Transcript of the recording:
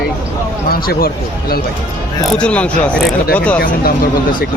মাংসে ভরপুর হেলাল ভাই। প্রচুর মাংস আছে। এটা কত আছে? কেমন দাম দর বলতেছে?